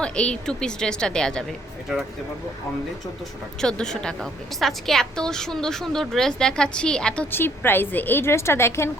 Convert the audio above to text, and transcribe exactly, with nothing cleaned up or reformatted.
এই two piece ড্রেসটা দেওয়া যাবে। এটা রাখতে পারবো অনলি চোদ্দশো টাকা। চোদ্দশো টাকা, ওকে। আজকে এত সুন্দর সুন্দর ড্রেস দেখাচ্ছি এত চিপ প্রাইসে। এই ড্রেসটা দেখেন।